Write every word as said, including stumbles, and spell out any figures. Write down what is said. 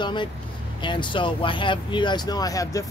Stomach. And so I have, you guys know I have different.